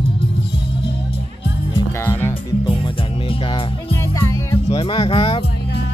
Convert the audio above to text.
อเมริกานะบินตรงมาจากอเมริกา เป็นไงจ่าเอ็ม สวยมากครับ สวยค่ะ